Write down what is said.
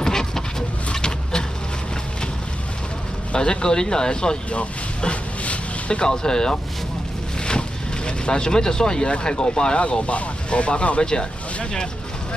来，这高岭来的鳕鱼哦，这够册的哦。来，想欲食鳕鱼来开500啦，500，500敢有欲食？